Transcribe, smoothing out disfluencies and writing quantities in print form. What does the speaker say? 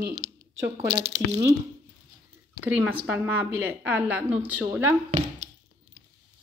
Cioccolatini, crema spalmabile alla nocciola.